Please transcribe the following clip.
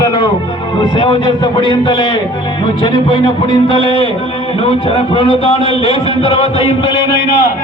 నువ్వు సేవ చేసేటప్పుడు ఇంతలే, నువ్వు చనిపోయినప్పుడు ఇంతలే, నువ్వు పునరుత్థానం లేచిన తర్వాత ఇంతలేనైనా.